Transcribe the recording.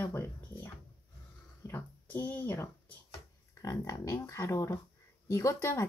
볼게요. 이렇게 이렇게. 그런 다음에 가로로. 이것도.